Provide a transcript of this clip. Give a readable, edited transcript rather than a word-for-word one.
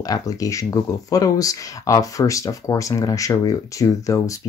Application Google Photos. First, of course, I'm gonna show you to those